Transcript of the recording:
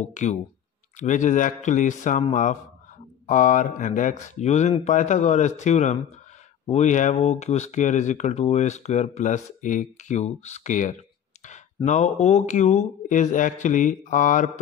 OQ, which is actually sum of R and X. Using Pythagoras theorem, we have OQ square is equal to OA square plus AQ square. Now OQ is actually R.